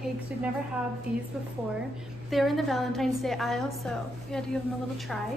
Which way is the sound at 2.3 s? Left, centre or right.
Centre.